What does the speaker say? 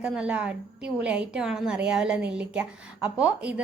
നല്ല അടിപൊളി ഐറ്റം ആണെന്ന് അറിയാമല്ലോ നെല്ലിക്ക. അപ്പോൾ ഇത്.